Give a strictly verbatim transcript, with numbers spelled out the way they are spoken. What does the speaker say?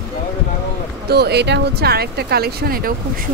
তো এটা হচ্ছে আরেকটা কালেকশন, এটাও খুব।